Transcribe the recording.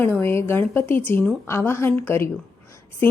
ગણોએ ગણપતિજીનું આવાહન કર્યું.